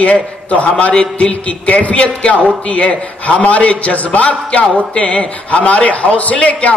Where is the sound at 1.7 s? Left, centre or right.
Left.